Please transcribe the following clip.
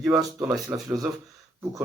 var. Dolayısıyla filozof bu konu.